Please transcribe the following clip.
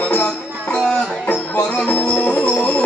ರಕ್ತ ಬರಲು.